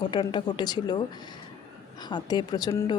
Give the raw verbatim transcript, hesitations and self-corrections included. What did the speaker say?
ঘটনাটা ঘটেছিল, হাতে প্রচণ্ড।